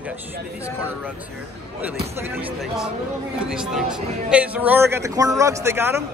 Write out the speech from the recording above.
We got Schmitty's corner rugs here. Look at these things. Look at these things. Hey, has Aurora got the corner rugs? They got them?